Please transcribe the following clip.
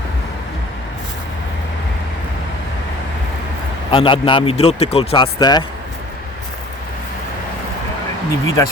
A nad nami druty kolczaste. Nie widać.